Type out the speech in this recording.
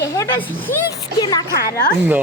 Chyba jest chiński makaron. No.